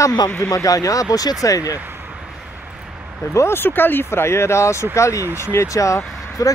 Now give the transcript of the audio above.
Mam wymagania, bo się cenię. Bo szukali frajera, szukali śmiecia, którego